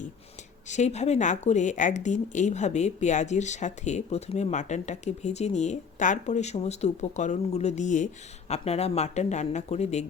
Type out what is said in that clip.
সেইভাবে না করে একদিন এইভাবে পেঁয়াজের সাথে প্রথমে মাটনটাকে ভেজে নিয়ে তারপরে সমস্ত উপকরণগুলো দিয়ে আপনারা মাটন রান্না করে দেখবেন।